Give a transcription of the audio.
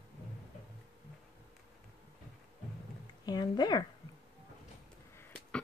And there.